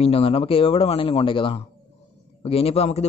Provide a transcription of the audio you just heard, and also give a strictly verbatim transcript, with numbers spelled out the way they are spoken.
Window എന്ന് നമുക്ക് എവിടെ വേണമെങ്കിലും കൊണ്ടേക്കാം. ഓക്കെ, ഇനിയിപ്പോൾ നമുക്കിത്.